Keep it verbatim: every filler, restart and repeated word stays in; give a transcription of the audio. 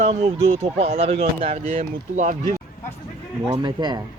Vurdu, topu ağlara gönderdi. Mutlular bir Muhammed'e.